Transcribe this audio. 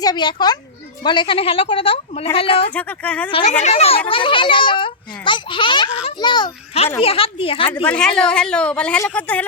যাবি এখন? বল, এখানে হ্যালো করে দাও, বলে হ্যালো। হ্যালো। হাত দিয়ে, হাত দিয়ে, হাত দিয়ে। বল হ্যালো, হ্যালো, বল হ্যালো কত, হ্যালো।